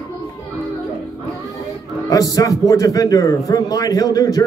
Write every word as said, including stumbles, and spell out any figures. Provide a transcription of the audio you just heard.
A sophomore defender from Mine Hill, New Jersey.